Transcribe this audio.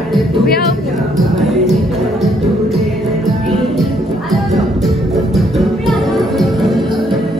भैया।